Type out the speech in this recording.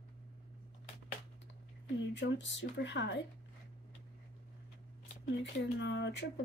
And you jump super high. You can triple.